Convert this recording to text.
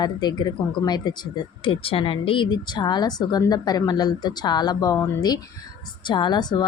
దగ్గర కుంకుమ అయితే తెచ్చానండి. ఇది చాలా సుగంధ పరిమళాలతో చాలా బాగుంది. చాలా.